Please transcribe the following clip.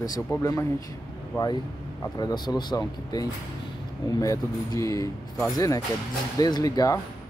Esse é o problema, a gente vai atrás da solução, que tem um método de fazer, né, que é desligar.